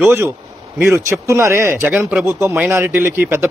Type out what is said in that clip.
రోజు మీరు చెప్తున్నారే జగన్ ప్రభుత్వం మైనారిటీలకి పెద్ద